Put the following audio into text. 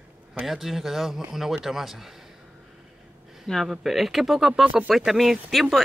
Mañana tú tienes que dar una vuelta más. No, pero es que poco a poco, pues también es tiempo.